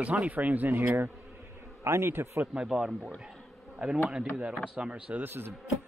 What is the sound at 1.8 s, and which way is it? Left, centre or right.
Speech, right.